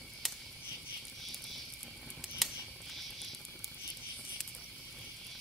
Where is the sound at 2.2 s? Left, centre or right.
Centre.